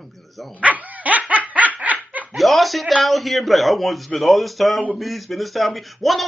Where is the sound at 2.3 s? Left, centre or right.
Centre.